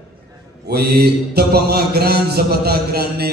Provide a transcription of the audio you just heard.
وایي ته په ما ګران، زه په تا ګران نه.